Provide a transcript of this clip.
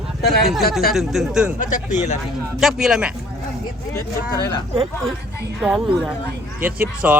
ตึงตึงตึงตึงตึงตึง มาจักปีละนี่ จักปีละแม่ 70เท่าไหร่ล่ะ 72นี่นะ 72